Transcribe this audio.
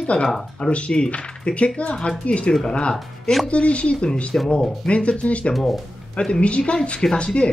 果があるし、で、結果がはっきりしてるから、エントリーシートにしても、面接にしても、あえて短い付け足しで。